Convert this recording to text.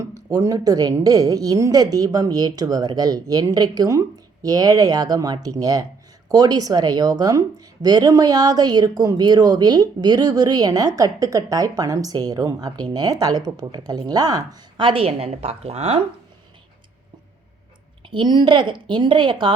1 to 2 இந்த தீபம் ஏற்றுபவர்கள் என்றைக்கும் ஏழையாக மாட்டீங்க. கோடீஸ்வர யோகம், வெறுமையாக இருக்கும் பீரோவில் விறுவிறு என கட்டுக்கட்டாய் பணம் சேரும் அப்படின்னு தலைப்பு போட்டிருக்க இல்லைங்களா? அது என்னன்னு பார்க்கலாம். இன்றைய.